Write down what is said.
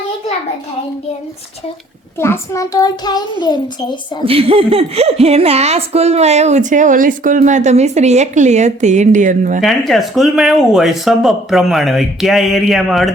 કેટલા બધા ઇન્ડિયન્સ છે ક્લાસમાં? તો અડધા ઇન્ડિયન છે સબ. એને આ સ્કૂલમાં એવું છે, ઓલી સ્કૂલમાં તો મિશ્રી એકલી હતી ઇન્ડિયનમાં. કારણ કે સ્કૂલમાં એવું હોય, સબબ પ્રમાણે હોય, કયા એરિયામાં.